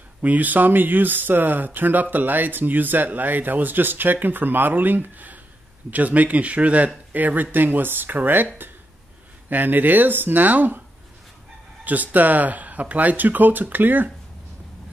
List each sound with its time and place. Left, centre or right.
0.2 s speech: right
9.5 s speech: right
11.8 s speech: right